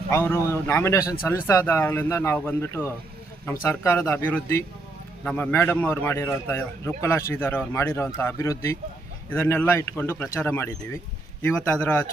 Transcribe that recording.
ಅವರು ನಾಮಿನೇಷನ್ ಸಲ್ಲಿಸಾದಾಗಲಿಂದ ನಾವು ಬಂದ್ಬಿಟ್ಟು ನಮ್ಮ ಸರ್ಕಾರದ ಅಭಿವೃದ್ಧಿ, ನಮ್ಮ ಮೇಡಮ್ ಅವ್ರು ಮಾಡಿರುವಂಥ, ರೂಪಕಲಾ ಶ್ರೀಧರ್ ಅವ್ರು ಮಾಡಿರುವಂಥ ಅಭಿವೃದ್ಧಿ, ಇದನ್ನೆಲ್ಲ ಇಟ್ಕೊಂಡು ಪ್ರಚಾರ ಮಾಡಿದ್ದೀವಿ. ಇವತ್ತು ಅದರ.